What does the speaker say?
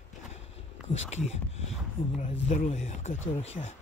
Куски убрать с дороги, в которых я.